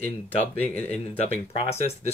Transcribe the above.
in the dubbing process. This